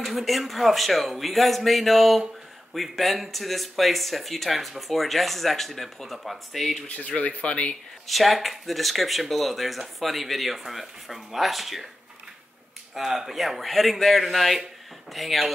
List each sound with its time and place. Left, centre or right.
0.0 s speech: centre
6.9 s speech: left
8.1 s speech: centre
12.9 s speech: centre